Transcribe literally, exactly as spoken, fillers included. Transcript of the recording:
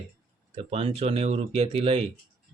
તે પાંચસો નેવું રૂપિયાથી લઈ.